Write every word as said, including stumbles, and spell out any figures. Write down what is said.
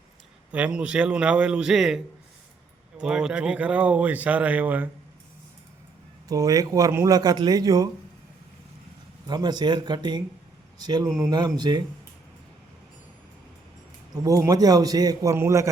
તો એમનું સેલૂન આવેલું છે. તો દાઢી કરાવવા હોય સારા એવા તો એકવાર મુલાકાત લેજો. રમેશ હેર કટિંગ સેલૂનનું નામ છે. તો બહુ મજા આવશે, એકવાર મુલાકાત.